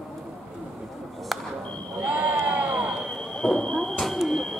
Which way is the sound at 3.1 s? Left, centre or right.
Centre.